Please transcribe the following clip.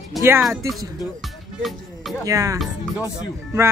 Yeah, teach. Yeah. Endorse you. Right.